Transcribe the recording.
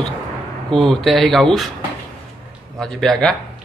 Com o TR Gaúcho, lá de BH.